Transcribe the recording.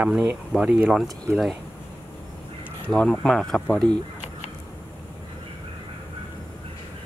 ำนี้ body ร้อนจีเลย ร้อนมากๆครับ body.